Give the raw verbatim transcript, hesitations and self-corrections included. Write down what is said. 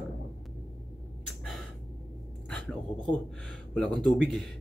Ano ako? Wala akong tubig eh.